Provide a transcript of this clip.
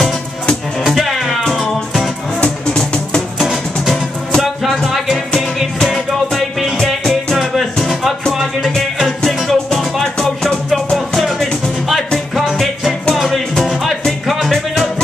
Down. Sometimes I get getting scared or maybe getting nervous. I'm trying to get a signal, but my phone shows no more service. I think I'm getting worried. I think I'm having a